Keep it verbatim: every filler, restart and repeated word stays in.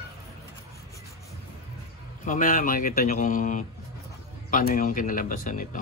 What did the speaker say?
Mamaya makikita nyo kung paano yung kinalabasan nito.